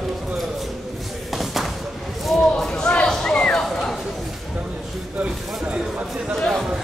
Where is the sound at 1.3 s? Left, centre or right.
Centre.